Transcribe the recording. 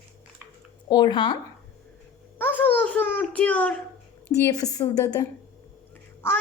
Orhan Nasıl da somurtuyor? Diye fısıldadı.